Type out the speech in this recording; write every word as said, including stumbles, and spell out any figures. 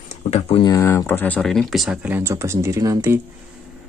Udah punya prosesor ini, bisa kalian coba sendiri nanti.